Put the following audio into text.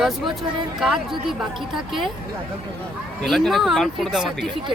10 বছরের কাজ যদি বাকি থাকে, বিনা আনফিট সার্টিফিকেট।